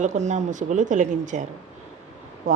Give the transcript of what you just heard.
కున్న ముసుగులు తొలగించారు.